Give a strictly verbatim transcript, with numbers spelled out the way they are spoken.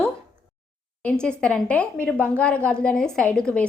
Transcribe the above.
ఏం చేస్తారంటే మీరు బంగారు గాజులు అనేది సైడ్కు వేసి.